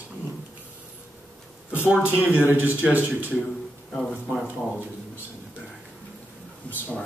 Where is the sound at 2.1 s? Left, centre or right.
Right.